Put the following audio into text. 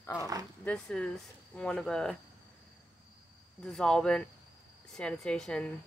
This is one of the dissolvent sanitation